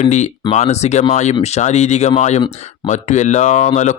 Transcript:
വേണ്ടി മാനസികമായും ശാരീരികമായും മറ്റു എല്ലാ നിലക്കും.